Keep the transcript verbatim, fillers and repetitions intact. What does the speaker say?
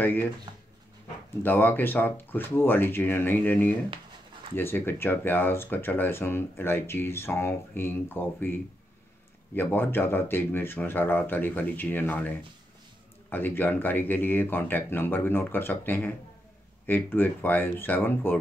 चाहिए। दवा के साथ खुशबू वाली चीज़ें नहीं लेनी है, जैसे कच्चा प्याज, कच्चा लहसुन, इलायची, सौंफ, हींग, कॉफ़ी या बहुत ज़्यादा तेज़ मिर्च मसाला, तली फली चीज़ें ना लें। अधिक जानकारी के लिए कॉन्टैक्ट नंबर भी नोट कर सकते हैं, eight two eight five seven four।